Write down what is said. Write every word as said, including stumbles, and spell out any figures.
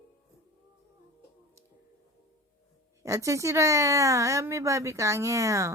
야채 싫어해요. 현미밥이 강해요.